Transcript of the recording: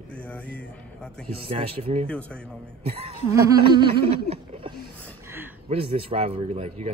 Yeah, I think he snatched it from you? He was hating on me. What is this rivalry like? You guys